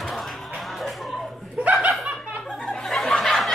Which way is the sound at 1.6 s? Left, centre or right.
Right.